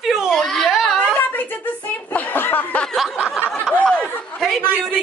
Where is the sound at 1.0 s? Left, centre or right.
Left.